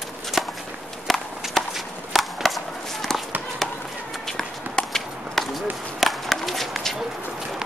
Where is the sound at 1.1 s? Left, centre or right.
Centre.